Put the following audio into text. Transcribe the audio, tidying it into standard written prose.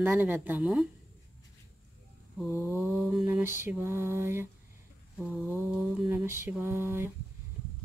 గంధాన్ని వేద్దాము. ఓం నమ శివాయ, ఓం నమ శివాయ.